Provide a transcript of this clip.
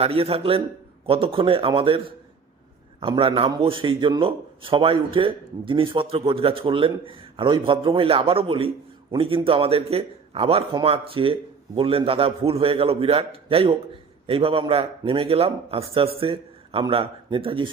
দাঁড়িয়ে থাকলেন কতক্ষণে আমরা নামবো সেই জন্য সবাই উঠে জিনিসপত্র গোছগাছ করলেন। আর ওই ভদ্রমহিলা, আবারও বলি, উনি কিন্তু আমাদেরকে আবার ক্ষমা চেয়ে বললেন, দাদা ভুল হয়ে গেল বিরাট। যাই হোক, এইভাবে আমরা নেমে গেলাম। আস্তে আস্তে আমরা নেতাজি।